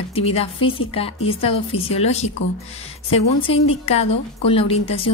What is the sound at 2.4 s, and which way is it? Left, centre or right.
Speech, left.